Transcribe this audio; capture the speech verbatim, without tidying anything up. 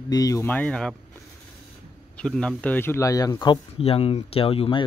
ดีอยู่ไหมนะครับ ชุดน้ำเตยชุดอะไรยังครบยังแจ๋วอยู่ไหม